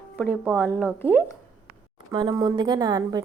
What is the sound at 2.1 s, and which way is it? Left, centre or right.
A woman's voice, centre.